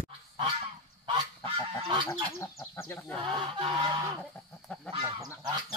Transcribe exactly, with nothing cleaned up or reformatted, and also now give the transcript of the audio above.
Nhấc nhỉ.